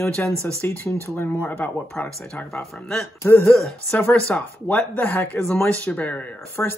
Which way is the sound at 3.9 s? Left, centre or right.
Left.